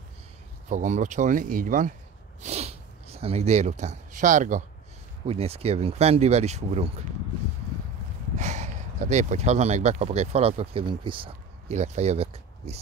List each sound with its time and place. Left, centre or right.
0.7 s speech: right
8.4 s speech: right